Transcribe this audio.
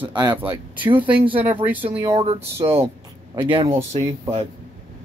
I have like two things that I've recently ordered, so again, we'll see, but.